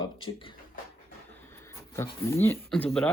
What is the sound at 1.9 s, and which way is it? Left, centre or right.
Speech, centre.